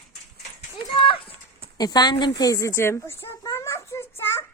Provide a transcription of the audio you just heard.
Efendim teyzeciğim. Uçurtmama tutacak.